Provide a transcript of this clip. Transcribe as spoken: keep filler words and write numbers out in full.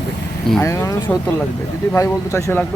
আমি বললাম সত্তর লাগবে। যদি ভাই বলতো চারশো লাগবে।